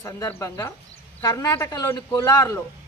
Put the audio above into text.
సందర్భంగా కర్ణాటకలోని కోలార్లో